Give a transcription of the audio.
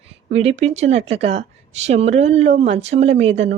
విడిపించునట్లుగా షోమ్రోనులో మంచముల మీదను.